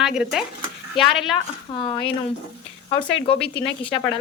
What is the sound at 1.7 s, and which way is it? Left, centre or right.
A woman's voice, left.